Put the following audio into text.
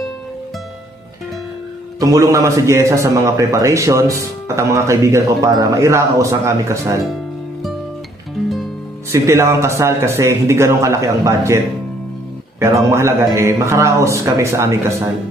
Tumulong naman si Jessa sa mga preparations at ang mga kaibigan ko para mairaos ang aming kasal. Simple lang ang kasal kasi hindi ganun kalaki ang budget. Pero ang mahalaga eh, makaraos kami sa aming kasal.